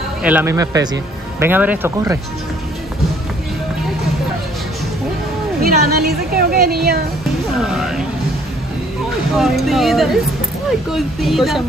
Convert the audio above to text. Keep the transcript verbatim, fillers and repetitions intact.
Es la misma especie. Ven a ver esto, corre. Mira, Annalise que yo quería. Ay, cosita. Ay, cosita.